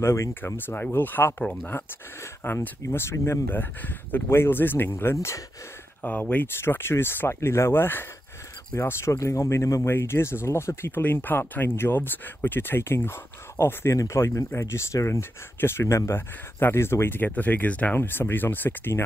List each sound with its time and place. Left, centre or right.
0.0 s speech: left
0.3 s speech: left
2.4 s speech: left
5.1 s speech: left
6.0 s speech: left
9.8 s speech: left
11.0 s speech: left